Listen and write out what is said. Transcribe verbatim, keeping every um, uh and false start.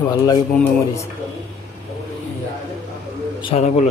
ভালো লাগে বোম্বে মরিচ। সাদাগুলো।